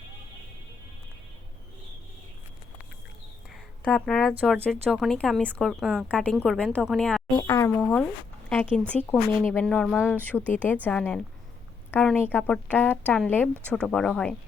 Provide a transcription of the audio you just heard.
তো আপনারা জর্জেট যখনই কামিজ কাটিং করবেন তখনই আরমহল 1 ইঞ্চি কমিয়ে নেবেন নর্মাল সুতিতে জানেন, কারণ এই কাপড়টা টানলে ছোট বড় হয়।